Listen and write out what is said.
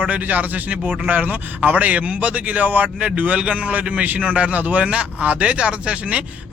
അവിടെ ഒരു ചാർജ് സ്റ്റേഷനിൽ പോയിട്ടുണ്ടായിരുന്നു. അവിടെ 80 കിലോ വാട്ടിന്റെ ഡ്യുവൽ ഗണ്ണുള്ള ഒരു മെഷീൻ ഉണ്ടായിരുന്നു. അതുപോലെ തന്നെ അതേ ചാർജ് സ്റ്റേഷനിൽ